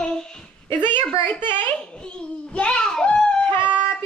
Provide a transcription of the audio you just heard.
Is it your birthday? Yes. Happy